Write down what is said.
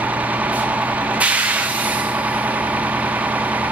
(no speech)